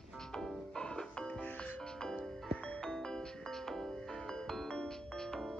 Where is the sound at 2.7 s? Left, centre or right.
Centre.